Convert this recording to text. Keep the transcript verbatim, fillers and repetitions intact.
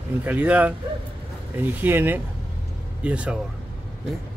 En calidad, en higiene y en sabor, ¿eh?